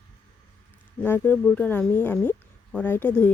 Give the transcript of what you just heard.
নারকেলের বুড়োটা নামিয়ে আমি কড়াইটা ধুয়ে।